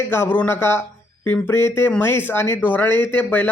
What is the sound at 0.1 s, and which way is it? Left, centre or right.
A man's voice, left.